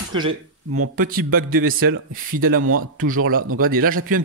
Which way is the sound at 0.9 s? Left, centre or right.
Right.